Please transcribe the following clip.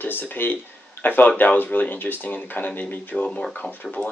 Participate. I felt like that was really interesting and it kind of made me feel more comfortable.